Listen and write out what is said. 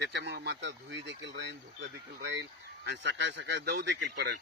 त्याच्यामुळे मात्र धुई देखील राहील, धुकं देखील राहील आणि सकाळी सकाळी दव देखील पडेल.